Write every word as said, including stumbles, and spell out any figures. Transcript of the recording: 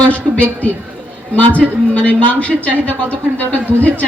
বয়স্ক ব্যক্তির মাছের মানে মাংসের চাহিদা কতখানি দরকার, দুধের।